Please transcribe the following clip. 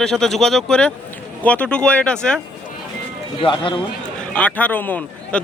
সাথে যোগাযোগ করে। কতটুকু ওয়েট আছে? 18 মণ। 18 মণ। তা।